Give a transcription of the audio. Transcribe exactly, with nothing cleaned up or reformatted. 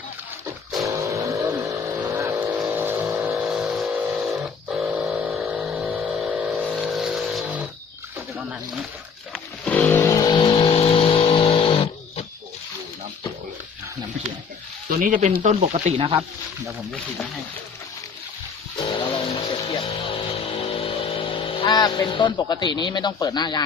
ลำต้น ก็จะประมาณนี้ โอ้โหน้ำเขียวเลย น้ำเขียวตัวนี้จะเป็นต้นปกตินะครับ เดี๋ยวผมจะฉีดมาให้ เดี๋ยวเราลองมาเปรียบเทียบ ถ้าเป็นต้นปกตินี้ไม่ต้องเปิดหน้ายาง